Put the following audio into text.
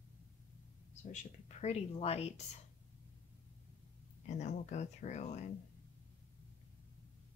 So it should be pretty light. And then we'll go through and